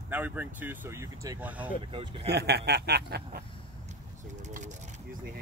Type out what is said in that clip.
Now we bring two so you can take one home and the coach can have one. So we're a little usually.